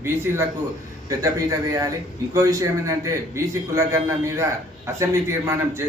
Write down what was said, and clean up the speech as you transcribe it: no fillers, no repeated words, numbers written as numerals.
బీసీలకు పెద్దపీట వేయాలి. ఇంకో విషయం ఏంటంటే బీసీ కులగణన మీద అసెంబ్లీ తీర్మానం.